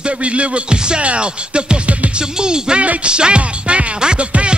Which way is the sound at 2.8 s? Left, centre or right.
Right.